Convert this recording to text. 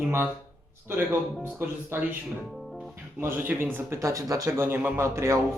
Klimat, z którego skorzystaliśmy. Możecie więc zapytać, dlaczego nie ma materiałów.